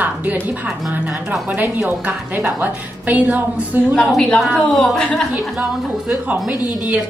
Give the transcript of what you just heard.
3 เดือนที่ผ่านมานั้น เราก็ได้มีโอกาสได้แบบว่าไปลองซื้อ ลองผิดลองถูก ผิดลองถูกซื้อของไม่ดีดี